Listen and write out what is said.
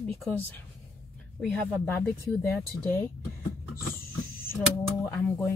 Because we have a barbecue there today, so I'm going.